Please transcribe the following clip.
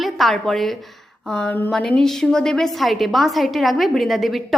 তারপরে মানে নৃসিংহদেবের সাইডে, বাঁ সাইডে রাখবে বৃন্দাদেবীর।